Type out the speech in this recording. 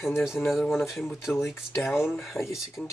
And there's another one of him with the legs down. I guess you can